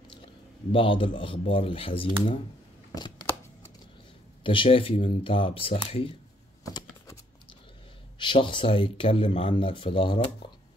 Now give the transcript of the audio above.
بعض الأخبار الحزينة، تشافي من تعب صحي، شخص هيتكلم عنك في ظهرك.